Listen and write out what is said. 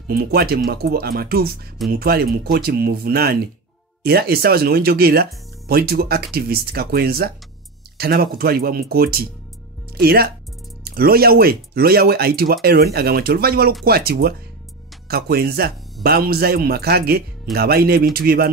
Mumukwate mu makubo amatuufu, mumutwale mu kooti, mumuvunaane. Era essaawa zino wenjogerera, political activist Kakwenza tanaba kutwalibwa mu kooti. Era lawyer we ayitibwa Aaron agamba nti oluvannyuma lw'okukwatibwa Kakwenza, bamuzaayo mu maka ge nga balina ebintu bye.